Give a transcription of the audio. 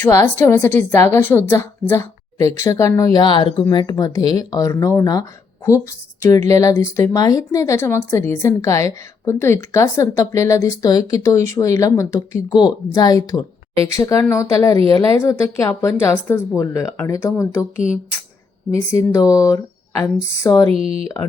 श्वास ठेवण्यासाठी जागा शोध, जा जा. प्रेक्षकांनो, या आर्ग्युमेंटमध्ये अर्णव ना खूप चिडलेला दिसतोय. माहीत नाही त्याच्या मागचं रिझन काय, पण तो इतका संतापलेला दिसतोय की तो ईश्वरीला म्हणतो की गो, जा इथून. प्रेक्षकांनो, त्याला रिअलाईज होतं की आपण जास्तच बोललोय आणि तो म्हणतो की miss Indore, I am sorry.